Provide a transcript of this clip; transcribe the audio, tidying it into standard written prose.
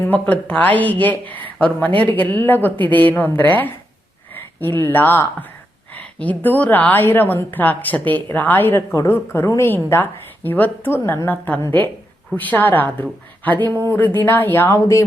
ಹೆಣ್ಮಕ್ಳ ತಾಯಿಗೆ, ಅವ್ರ ಮನೆಯವರಿಗೆಲ್ಲ ಗೊತ್ತಿದೆ ಏನು ಅಂದರೆ, ಇಲ್ಲ, ಇದು ರಾಯರ ಮಂತ್ರಾಕ್ಷತೆ, ರಾಯರ ಕರುಣೆಯಿಂದ ಇವತ್ತು ನನ್ನ ತಂದೆ ಹುಷಾರಾದರು. 13 ದಿನ ಯಾವುದೇ.